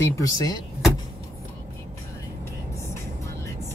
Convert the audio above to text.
15%.